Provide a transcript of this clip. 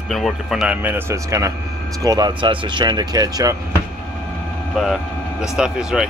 Been working for 9 minutes, so it's cold outside, so it's trying to catch up. But the stuff is right